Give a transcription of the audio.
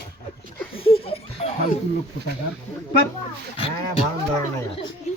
ফালতু লোক কোথাকার। হ্যাঁ, ভালো ধরনের।